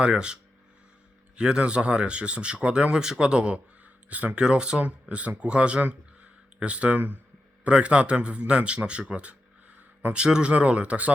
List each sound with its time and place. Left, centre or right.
0.0 s speech: centre
1.4 s speech: centre
4.4 s speech: centre